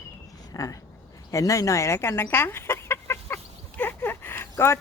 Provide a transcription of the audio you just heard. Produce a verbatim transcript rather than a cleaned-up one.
อ่ะ เห็นหน่อยๆแล้วกันนะคะ ก็